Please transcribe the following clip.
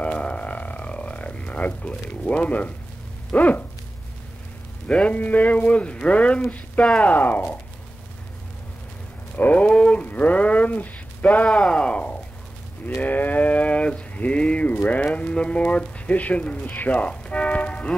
An ugly woman. Huh. Then there was Vern Spow. Old Vern Spow. Yes, he ran the mortician's shop.